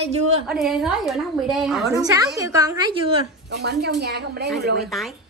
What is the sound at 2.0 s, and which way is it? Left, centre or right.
A woman's voice, centre.